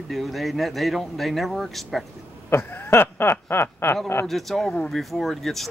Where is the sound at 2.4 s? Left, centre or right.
Left.